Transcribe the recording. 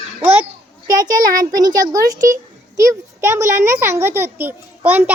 व त्याच्या लहानपणीच्या गोष्टी ती त्या मुलांना सांगत होती. पण.